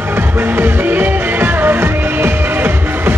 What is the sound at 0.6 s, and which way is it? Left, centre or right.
Music, right.